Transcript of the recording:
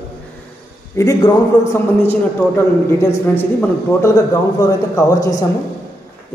ఇది గ్రౌండ్ ఫ్లోర్కి సంబంధించిన total details friends. ఇది మనం టోటల్గా గ్రౌండ్ ఫ్లోర్ అయితే కవర్ చేసాము.